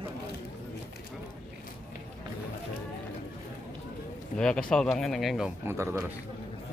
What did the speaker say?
Ya kesel tangan yang muter terus.